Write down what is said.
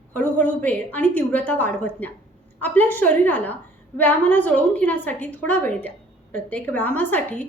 हळूहळू वेळ आणि तीव्रता वाढवत न्या. आपल्या शरीराला व्यायामाला जुळवून घेण्यासाठी थोडा वेळ द्या. प्रत्येक व्यायामासाठी.